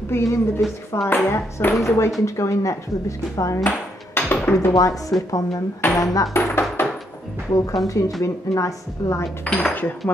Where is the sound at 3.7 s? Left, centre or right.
Left.